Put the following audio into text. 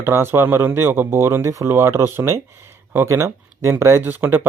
Transformer ఉంది, ఒక bore ఉంది, ఫుల్ వాటర్ వస్తున్నాయి. ఓకేనా? దీని ప్రైస్ చూసుకుంటే.